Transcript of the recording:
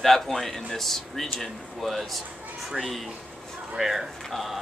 At that point in this region was pretty rare.